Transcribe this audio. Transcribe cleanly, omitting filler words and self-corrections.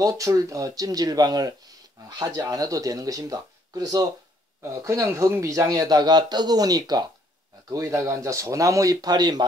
노출 찜질방을 하지 않아도 되는 것입니다. 그래서 그냥 흙미장에다가 뜨거우니까 거기다가 이제 소나무 이파리.